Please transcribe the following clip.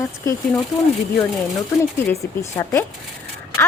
আজকে একটি নতুন ভিডিও নিয়ে নতুন একটি রেসিপির সাথে।